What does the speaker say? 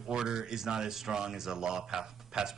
Order is not as strong as a law passed.